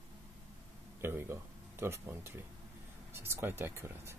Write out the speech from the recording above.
There we go, 12.3. So it's quite accurate.